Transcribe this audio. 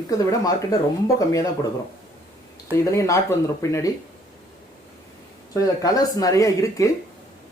இருக்கிறத விட மார்க்கெட்டில் ரொம்ப கம்மியாக தான் கொடுக்குறோம். ஸோ இதுலேயும் நாட் வந்துடும் பின்னாடி. ஸோ இதில் கலர்ஸ் நிறைய இருக்குது.